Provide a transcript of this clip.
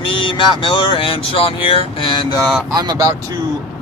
Me, Matt Miller, and Sean here, and I'm about to